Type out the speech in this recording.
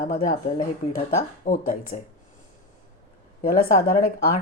यामध्ये आपल्याला हे पीठ आता ओतायचं आहे. याला साधारण एक 8